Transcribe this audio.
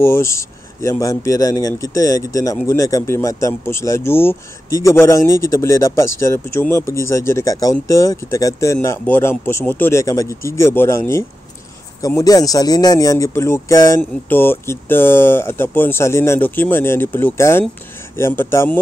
Pos yang berhampiran dengan kita yang kita nak menggunakan perkhidmatan pos laju. Tiga borang ni kita boleh dapat secara percuma. Pergi saja dekat kaunter, kita kata nak borang pos motor, dia akan bagi tiga borang ni. Kemudian salinan yang diperlukan untuk kita ataupun salinan dokumen yang diperlukan. Yang pertama,